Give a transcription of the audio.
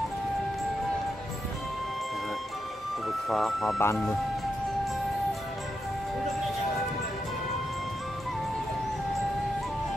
Đấy, khu vực hoa ban luôn.